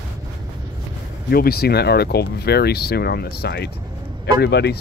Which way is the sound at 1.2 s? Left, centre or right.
Left.